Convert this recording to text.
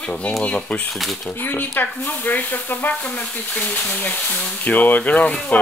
Ну ладно, пусть сидит. Ее не так много, это собакам опять, конечно, я Килограмм.